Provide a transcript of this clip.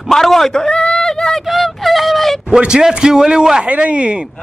Ma argo hayto. War jidadkii weli waa xidhan yihiin.